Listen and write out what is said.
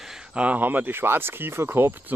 Haben wir die Schwarzkiefer gehabt.